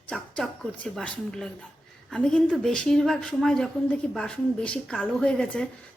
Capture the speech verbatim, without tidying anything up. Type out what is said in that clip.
চকচক করছে বাসনগুলো একদম। আমি কিন্তু বেশিরভাগ সময় যখন দেখি বাসন বেশি কালো হয়ে গেছে,